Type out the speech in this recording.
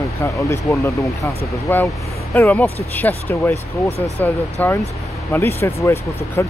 At least one London, one cancelled as well. Anyway, I'm off to Chester Racecourse, as I said at times. My least favourite racecourse in the country.